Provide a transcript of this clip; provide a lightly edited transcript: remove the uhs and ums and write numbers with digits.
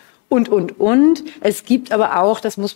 Und, und, und. Es gibt aber auch, das muss